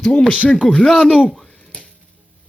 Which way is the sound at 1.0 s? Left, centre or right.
Left.